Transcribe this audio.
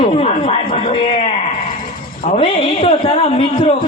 ભાઈ બધું એ. હવે ઈ તો તારા મિત્રો.